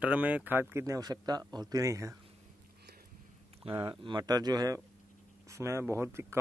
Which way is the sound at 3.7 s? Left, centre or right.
Right.